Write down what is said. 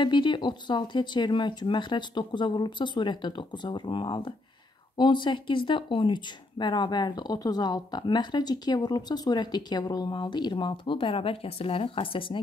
1-i 36-ya çevirmək üçün məxrəc 9-a vurulubsa, surət də 9-a vurulmalıdır. 18-də 13 bərabərdir 36-da. Məxrəc 2-yə vurulubsa, surət də 2-yə vurulmalıdır. 26. Bu bərabər kəsirlərin xassəsinə.